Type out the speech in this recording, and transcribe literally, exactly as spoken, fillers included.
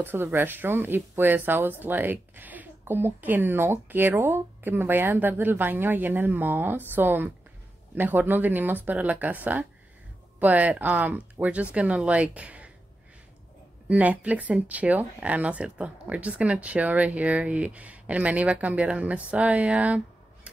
To the restroom y pues I was like, como que no quiero que me vayan a dar del baño ahí en el mall, so mejor nos vinimos para la casa. But um we're just gonna like Netflix and chill. Ah, no es cierto. We're just gonna chill right here. Y el Manny va a cambiar al Messiah.